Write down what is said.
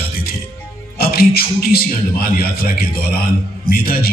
जाते थे। अपनी छोटी सी अंडमान यात्रा के दौरान नेताजी।